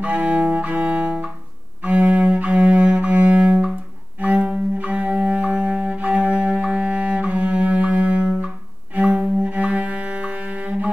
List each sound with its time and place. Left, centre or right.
0.0 s music: right
1.8 s cello: right
4.2 s bowed string instrument: right
4.8 s music: right
8.9 s cello: right